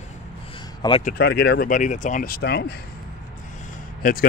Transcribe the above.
I like to try to get everybody that's on the stone. It's going